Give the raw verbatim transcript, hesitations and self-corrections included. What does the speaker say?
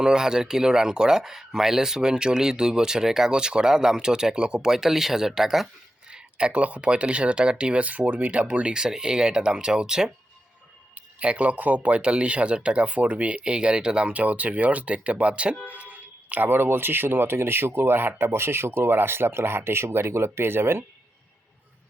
পনেরো হাজার kilo run করা, মাইলেজ পাবেন চল্লিশ, দুই বছরের কাগজ করা। দাম চলছে এক লক্ষ পঁয়তাল্লিশ হাজার টাকা। এক লক্ষ পঁয়তাল্লিশ হাজার টাকা TVS four V double ডিক্সের এই গাড়িটার দাম চাওয়া হচ্ছে। এক লক্ষ পঁয়তাল্লিশ হাজার টাকা ফোর বি এই গাড়িটার দাম চাওয়া হচ্ছে। ভিউয়ার্স, দেখতে পাচ্ছেন। আবারও বলছি, শুধুমাত্র কিন্তু শুক্রবার হাটটা বসে। শুক্রবার আসলে আপনারা হাটে এসব গাড়িগুলো পেয়ে যাবেন।